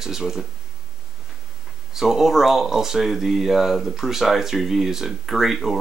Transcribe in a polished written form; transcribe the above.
With it. So overall, I'll say the Prusa i3V is a great